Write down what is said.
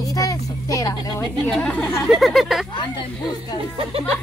Usted es soltera, le voy a decir. Anda en busca.